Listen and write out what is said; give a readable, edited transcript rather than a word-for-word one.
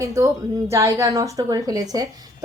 কিন্তু জায়গা নষ্ট করে ফেলেছে।